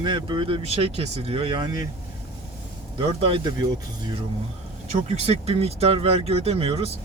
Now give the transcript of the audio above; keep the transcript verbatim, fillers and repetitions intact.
Ne böyle bir şey kesiliyor. Yani dört ayda bir otuz euro mu? Çok yüksek bir miktar vergi ödemiyoruz.